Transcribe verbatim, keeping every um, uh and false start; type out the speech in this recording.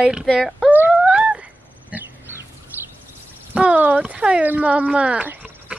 Right there. Oh, oh, tired mama.